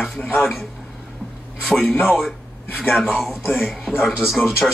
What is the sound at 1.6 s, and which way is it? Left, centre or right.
Speech, centre.